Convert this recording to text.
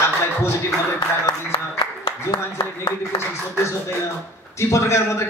आफूलाई पोजिटिभ मात्रै कुरा गरिदिन्छ, जो मान्छेले नेगेटिभ क्वेसन सोध्दै सोध्दैन ती पत्रकार मात्रै।